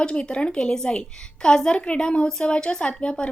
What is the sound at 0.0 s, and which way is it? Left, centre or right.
A woman's voice, centre.